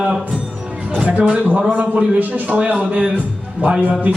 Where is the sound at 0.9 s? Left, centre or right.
Right.